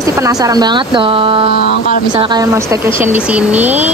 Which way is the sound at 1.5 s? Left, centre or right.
Left.